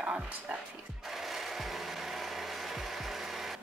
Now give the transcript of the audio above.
Onto that piece.